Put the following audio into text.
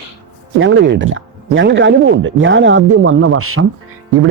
ഞങ്ങൾ കേട്ടില്ല, ഞങ്ങൾക്ക് അനുഭവമുണ്ട്. ഞാൻ ആദ്യം വന്ന വർഷം ഇവിടെ.